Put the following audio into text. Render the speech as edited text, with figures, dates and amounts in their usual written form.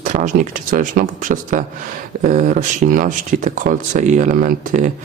Strażnik czy coś, no bo przez te roślinności, te kolce i elementy.